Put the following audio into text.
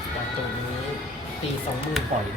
จากตัวนี้ตี20,000 ปล่อย